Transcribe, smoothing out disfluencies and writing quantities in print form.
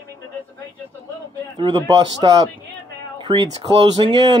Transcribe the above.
Through the bus stop. Creed's closing in.